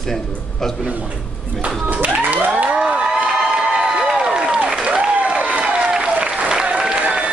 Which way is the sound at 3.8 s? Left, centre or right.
Centre.